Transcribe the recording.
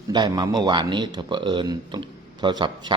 ได้มาเมื่อวานนี้แต่เผอิญต้องโทรศัพท์ช้า